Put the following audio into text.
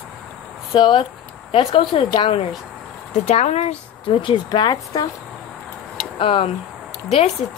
So let's go to the downers. The downers, which is bad stuff. This is